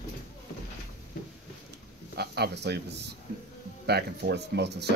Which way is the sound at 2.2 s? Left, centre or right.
Right.